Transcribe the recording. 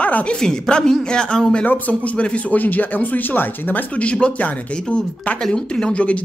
Barato. Enfim, pra mim, a melhor opção custo-benefício hoje em dia é um Switch Lite. Ainda mais se tu desbloquear, né? Que aí tu taca ali 1 trilhão de jogo de